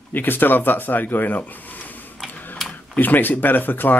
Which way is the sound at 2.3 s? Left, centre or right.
Left.